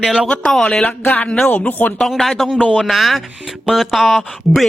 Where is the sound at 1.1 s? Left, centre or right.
Left.